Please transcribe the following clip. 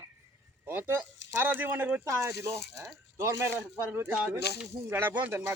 ও তো সারা জীবনে রোজ তাহা দিল, ধর্মের একবারে রোজ তাহা দিল। হুঙ্গাড়া বন্ধ।